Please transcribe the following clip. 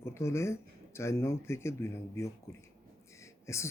করতে হলে 4 নং থেকে 2 নং বিয়োগ করি। এক্স।